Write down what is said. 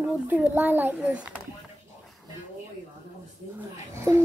We'll do a line like this.